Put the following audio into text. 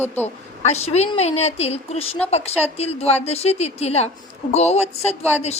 होतो. अश्विन महिन्यातील कृष्ण पक्षातील द्वादशी तिथीला गोवत्स द्वादशी.